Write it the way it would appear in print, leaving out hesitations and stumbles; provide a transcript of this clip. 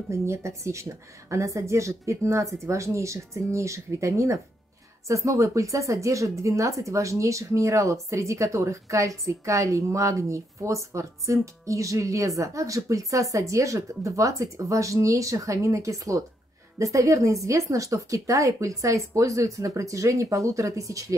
Не токсична. Она содержит 15 важнейших ценнейших витаминов. Сосновая пыльца содержит 12 важнейших минералов, среди которых кальций, калий, магний, фосфор, цинк и железо. Также пыльца содержит 20 важнейших аминокислот. Достоверно известно, что в Китае пыльца используется на протяжении 1500 лет.